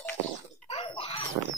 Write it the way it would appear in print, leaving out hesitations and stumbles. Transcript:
Tandaan.